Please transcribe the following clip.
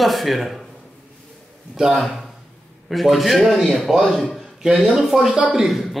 Segunda-feira. Tá. Pode Hoje é que dia? ser, Aninha? Pode? Porque a Aninha não foge da briga.